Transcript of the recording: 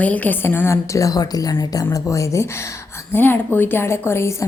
Royal കെസനോ എന്ന് പറഞ്ഞിട്ടുള്ള ഹോട്ടലിലാണ് കേട്ടോ നമ്മൾ പോയത്. അങ്ങനെ അവിടെ പോയിട്ട് അവിടെ കുറേ സമയം.